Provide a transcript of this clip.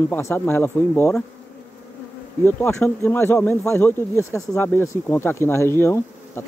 Ano passado, mas ela foi embora. E eu tô achando que mais ou menos faz 8 dias que essas abelhas se encontram aqui na região. Tá.